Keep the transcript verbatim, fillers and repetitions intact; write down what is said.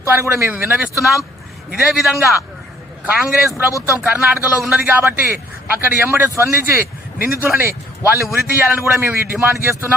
ప్రభుత్వాన్ని కూడా మేము విన్నవిస్తున్నాం. ఇదే విధంగా కాంగ్రెస్ ప్రభుత్వం కర్ణాటకలో ఉన్నది కాబట్టి అక్కడ ఎమ్మటే స్పందించి నిందితులని వాళ్ళని ఉరితీయాలని కూడా మేము ఈ డిమాండ్ చేస్తున్నాం.